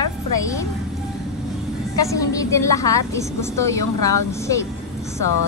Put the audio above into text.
Frame. Kasi hindi din lahat is gusto yung round shape. So,